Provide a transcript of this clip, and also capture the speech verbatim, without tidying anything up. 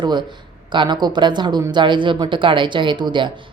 सर्व कानाकोपरा झाडून जाळी जळमटं काढायचे आहेत उद्या.